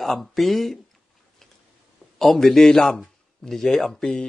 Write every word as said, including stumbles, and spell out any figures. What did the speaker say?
អំពីអមវិលាយឡំនិយាយអំពី។